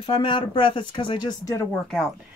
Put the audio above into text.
If I'm out of breath, it's because I just did a workout.